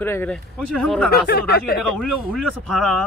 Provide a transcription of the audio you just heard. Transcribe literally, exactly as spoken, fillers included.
그래 그래. 형씨 형보다 낫어. 나중에 내가 올려 올려서 봐라.